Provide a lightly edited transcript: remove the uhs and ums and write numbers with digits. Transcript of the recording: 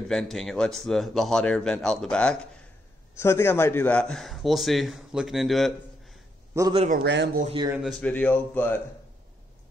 Venting. It lets the hot air vent out the back. So I think I might do that. We'll see. Looking into it. A little bit of a ramble here in this video, but